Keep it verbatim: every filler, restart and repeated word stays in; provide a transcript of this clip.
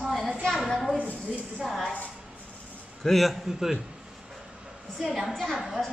窗帘的架子那个位置直一直下来。可以啊，就这里。你是要量架子，我要。